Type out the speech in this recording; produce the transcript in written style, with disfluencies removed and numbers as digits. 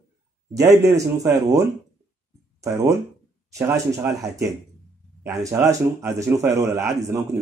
جايب لنا شنو؟ firewall. Firewall شغال شنو؟ شغال حاجتين، يعني شغال شنو؟ هذا شنو؟ firewall العادي زمان كنا.